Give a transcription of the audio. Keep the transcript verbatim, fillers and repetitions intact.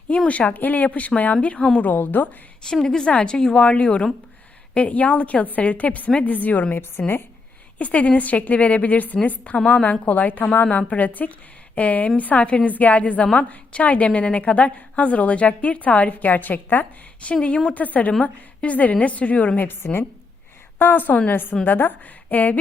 Yumuşak, ele yapışmayan bir hamur oldu. Şimdi güzelce yuvarlıyorum ve yağlı kağıt serili tepsime diziyorum hepsini. İstediğiniz şekli verebilirsiniz. Tamamen kolay, tamamen pratik. E, misafiriniz geldiği zaman çay demlenene kadar hazır olacak bir tarif gerçekten. Şimdi yumurta sarımı üzerine sürüyorum hepsinin. Daha sonrasında da e,